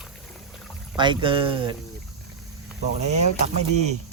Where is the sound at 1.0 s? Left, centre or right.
Centre.